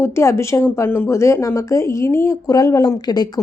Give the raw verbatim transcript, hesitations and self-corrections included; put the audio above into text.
ஊற்றி அபிஷேகம் பண்ணும்போது நமக்கு இனிய குரல் வளம் கிடைக்கும்.